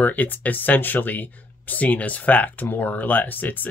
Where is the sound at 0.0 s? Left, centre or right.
Left.